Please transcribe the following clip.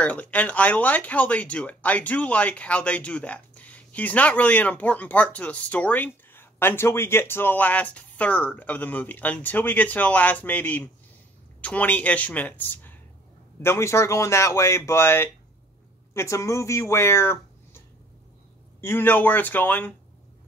And I like how they do it. I do like how they do that. He's not really an important part to the story until we get to the last third of the movie. Until we get to the last maybe 20-ish minutes. Then we start going that way, but it's a movie where you know where it's going.